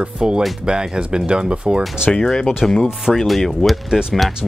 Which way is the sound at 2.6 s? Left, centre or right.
Centre.